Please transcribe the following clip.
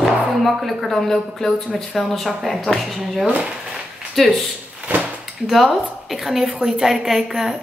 Veel makkelijker dan lopen kloten met vuilniszakken en tasjes en zo. Dus dat. Ik ga nu even goede tijden kijken.